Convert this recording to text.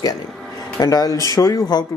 Scanning, and I'll show you how to